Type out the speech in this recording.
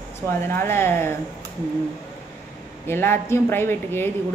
So அதனால் எல்லாத்தையும் ப்ரைவேட்டுக்கு எழுதி.